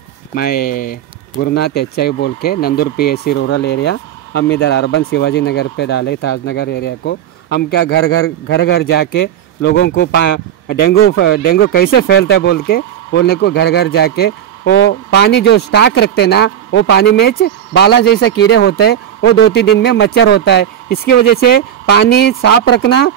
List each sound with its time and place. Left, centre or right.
0.3 s speech: left